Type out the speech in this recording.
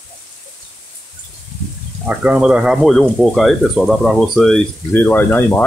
A câmera já molhou um pouco aí, pessoal. Dá pra vocês verem aí na imagem.